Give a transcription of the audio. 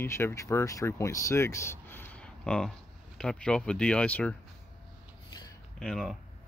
Chevy Traverse 3.6. Topped it off with deicer, and